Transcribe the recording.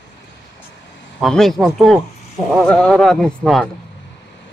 A mi smo tu radna snaga.